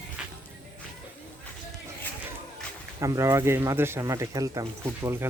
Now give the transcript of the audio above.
আমরাও আগে মাদ্রাসার মাঠে খেলতাম, ফুটবল।